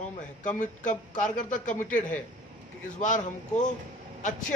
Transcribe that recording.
में है, कार्यकर्ता कमिटेड है कि इस बार हमको अच्छे।